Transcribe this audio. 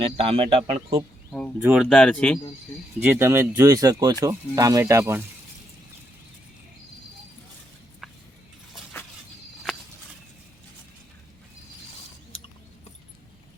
અને ટામેટા પણ ખૂબ જોરદાર છે, જે તમે જોઈ શકો છો ટામેટા પણ.